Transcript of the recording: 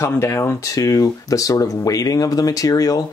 Come down to the sort of weighting of the material.